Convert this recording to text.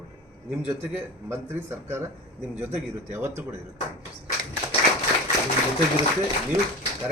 ನಿಮ್ಮ ಜೊತೆಗೆ ಮಂತ್ರಿ, ಸರ್ಕಾರ ನಿಮ್ಮ ಜೊತೆಗಿರುತ್ತೆ, ಯಾವತ್ತೂ ಕೂಡ ಇರುತ್ತೆ, ನಿಮ್ಮ ಜೊತೆಗಿರುತ್ತೆ. ನೀವು.